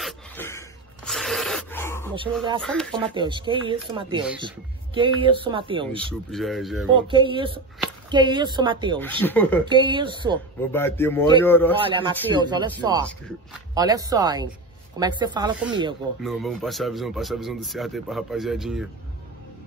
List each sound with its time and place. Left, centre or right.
0.0 s dog: centre
2.6 s speech: centre
3.0 s speech: centre
5.9 s speech: centre
6.9 s speech: centre
9.0 s speech: centre
9.7 s speech: centre
10.7 s speech: centre
11.8 s speech: centre
13.7 s speech: centre
16.2 s speech: centre